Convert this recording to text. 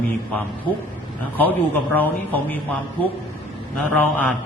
มีความทุกข์นะเขาอยู่กับเรานี่เขามีความทุกข์นะเราอาจ